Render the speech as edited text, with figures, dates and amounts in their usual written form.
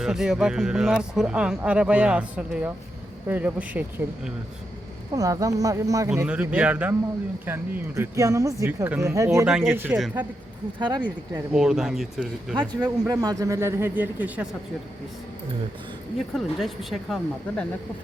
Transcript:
Asılıyor. Bakın Yerlere bunlar asılıyor. Kur'an arabaya Kur'an. asılıyor. Böyle bu şekil. Evet. Bunlardan magnet gibi. Bunları bir yerden mi alıyorsun? Kendi mi üretiyorsun? Dükkanımız yıkıldı. Hediyelik Oradan getirdin. eşya. Tabii kurtarabildiklerim Oradan bunlar. getirdikleri. Hac ve umre malzemeleri, hediyelik eşya satıyorduk biz. Evet. Yıkılınca hiçbir şey kalmadı. Ben de